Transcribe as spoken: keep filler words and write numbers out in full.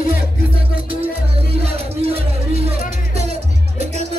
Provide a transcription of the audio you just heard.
Ladrillo, ladrillo, ladrillo.